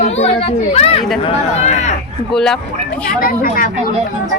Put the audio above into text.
এই দেখো গোলাপ।